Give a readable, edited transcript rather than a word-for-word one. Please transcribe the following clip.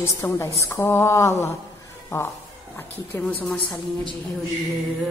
Gestão da escola, ó. Aqui temos uma salinha de reunião.